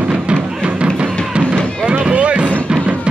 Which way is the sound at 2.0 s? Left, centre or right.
Right.